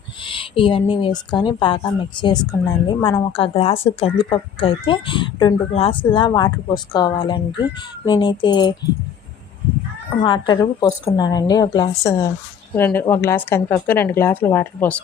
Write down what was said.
ఇవన్నీ వేసుకొని బాగా మిక్స్ చేసుకున్నాను. మనం ఒక గ్లాసు కందిపప్పుకి అయితే 2 గ్లాసుల వాటర్ పోసుకోవాలండి. నేనైతే వాటరు పోసుకున్నానండి. ఒక గ్లాసు కందిపప్పు 2 గ్లాసులు వాటర్ పోసుకున్నాను.